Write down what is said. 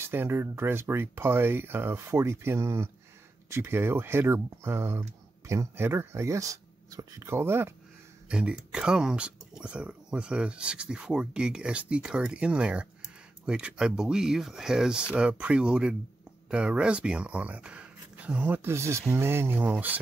Standard Raspberry Pi 40-pin GPIO header, pin header, I guess that's what you'd call that. And it comes with a 64 gig SD card in there, which I believe has preloaded Raspbian on it. So what does this manual say?